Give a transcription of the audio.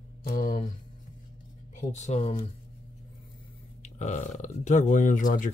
Pulled some Doug Williams, Roger